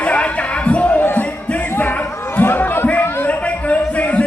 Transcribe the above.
ยาจ๋าคู่ชิงที่3ของประเภทเหลือไม่เกิน